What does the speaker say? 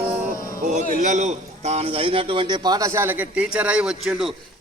ఓ పిల్లలు, తాను చదివినటువంటి పాఠశాలకి టీచర్ అయి వచ్చిండు.